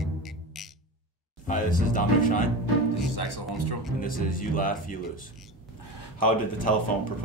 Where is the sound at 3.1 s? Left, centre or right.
Left.